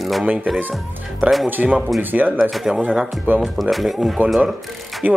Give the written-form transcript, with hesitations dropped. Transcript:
No me interesa. Trae muchísima publicidad, la desactivamos acá, aquí podemos ponerle un color. Y